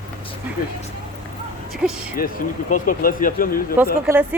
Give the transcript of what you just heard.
Çıkış. Çıkış. Yes, şimdi bir Costco klasiği yapıyor muyuz yoksa? Costco klasiği.